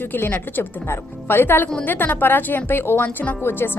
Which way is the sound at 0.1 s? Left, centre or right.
Left.